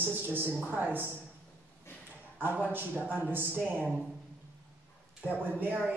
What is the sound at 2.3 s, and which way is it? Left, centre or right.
Speech, right.